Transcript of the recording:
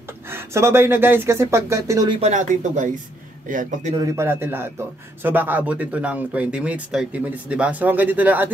So bye-bye na guys, kasi pag tinuloy pa natin to guys, ayan, pag tinuloy pa natin lahat to, so baka abutin to ng 20 minutes, 30 minutes, di ba? So hanggang dito lang. At